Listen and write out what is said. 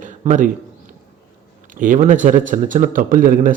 మరి ఏమైనా సరే చిన్న చిన్న తప్పులు జరిగినా.